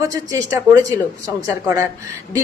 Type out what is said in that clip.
বছর চেষ্টা করেছিল সংসার করার।